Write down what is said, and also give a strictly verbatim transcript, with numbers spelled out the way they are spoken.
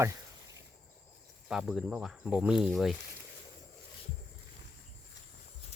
ปลาบืนบ่วะบ่มีเว้ย